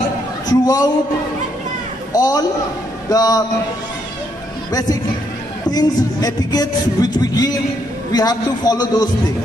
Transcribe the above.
Throughout all the basic things, etiquettes which we give, we have to follow those things.